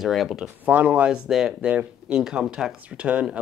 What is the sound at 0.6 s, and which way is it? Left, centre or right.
Speech, right.